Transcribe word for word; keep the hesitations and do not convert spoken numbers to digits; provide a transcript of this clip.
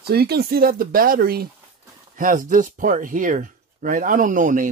So you can see that the battery has this part here, right? I don't know name.